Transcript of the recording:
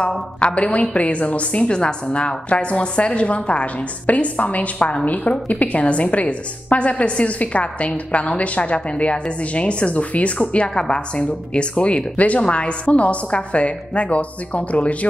Abrir uma empresa no Simples Nacional traz uma série de vantagens, principalmente para micro e pequenas empresas. Mas é preciso ficar atento para não deixar de atender às exigências do fisco e acabar sendo excluído. Veja mais no nosso Café Negócios e Controles de